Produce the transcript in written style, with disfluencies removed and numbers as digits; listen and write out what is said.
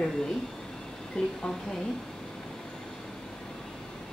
Click OK.